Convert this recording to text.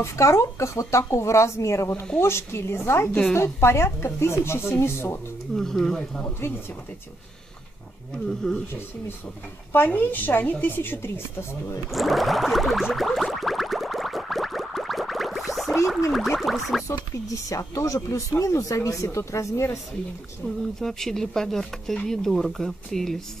В коробках вот такого размера, вот кошки или зайки, стоят порядка 1700. Вот видите, вот эти вот. 1700. Поменьше они 1300 стоят. Тот же котик. В среднем где-то 850. Тоже плюс-минус зависит от размера свинки. Ну, это вообще для подарка-то недорого, прелесть.